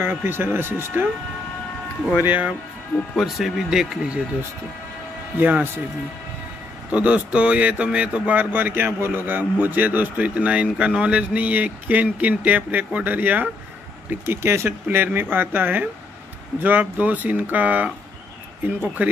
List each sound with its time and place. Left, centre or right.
0.0 s speech: right
2.2 s speech: right
3.2 s speech: centre
5.4 s speech: right
6.9 s speech: centre
14.2 s speech: right
19.0 s speech: right